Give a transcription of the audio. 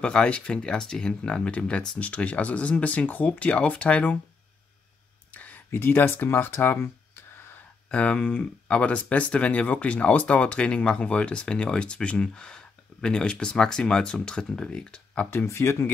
Bereich fängt erst hier hinten an mit dem letzten Strich. Also es ist ein bisschen grob die Aufteilung, wie die das gemacht haben. Aber das Beste, wenn ihr wirklich ein Ausdauertraining machen wollt, ist, wenn ihr euch bis maximal zum dritten bewegt. Ab dem vierten